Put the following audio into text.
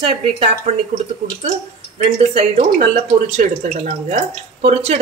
இப்படி டேப் பண்ணி கொடுத்து கொடுத்து ரெண்டு சைடும் நல்லா பொரிச்சு எடுத்துடலாங்க. பொரிச்சு.